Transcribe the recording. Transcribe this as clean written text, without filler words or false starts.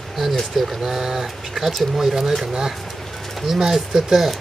何を捨てようかな。ピカチュウもういらないかな。2枚捨てて。